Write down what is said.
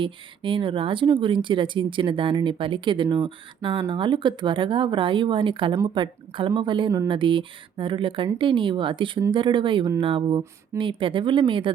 నేను రాజును గురించి రచించిన దానిని పలికెదను. నా నాలుక త్వరగా వ్రాయువాని కలమువలె నున్నది. నరుల కంటే నీవు అతి సుందరుడవై ఉన్నావు. నీ పెదవుల మీద.